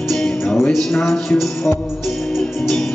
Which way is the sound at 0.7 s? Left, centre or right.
Centre.